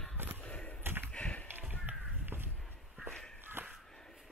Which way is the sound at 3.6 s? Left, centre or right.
Right.